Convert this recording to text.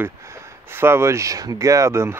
Savage Garden.